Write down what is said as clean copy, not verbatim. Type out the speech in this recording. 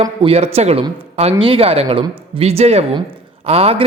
ഉയർച്ചകളും അംഗീകാരങ്ങളും വിജയവും.